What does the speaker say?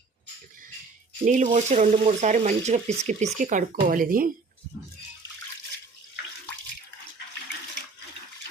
నీళ్ళు పోసి 2-3 సార్లు మంచిగా పిసికి పిసికి కడుక్కోవాలి ఇది.